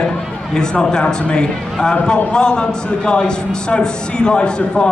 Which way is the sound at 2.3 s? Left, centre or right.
Left.